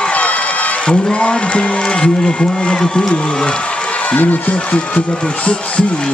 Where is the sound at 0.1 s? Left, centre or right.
Left.